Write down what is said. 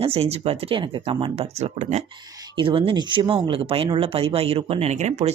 செஞ்சு பார்த்துட்டு எனக்கு கமெண்ட் பாக்ஸில் கொடுங்க. இது வந்து நிச்சயமாக உங்களுக்கு பயனுள்ள பதிவாக இருக்கும்னு நினைக்கிறேன்.